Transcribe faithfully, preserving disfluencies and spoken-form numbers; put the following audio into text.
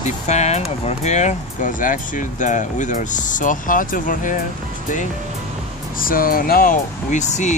The fan over here, because actually the weather is so hot over here today. So now we see.